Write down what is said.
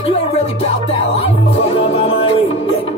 You ain't really bout that life. Fuck up on my way, yeah.